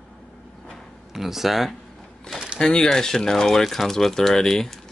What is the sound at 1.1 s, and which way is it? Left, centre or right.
Speech, centre.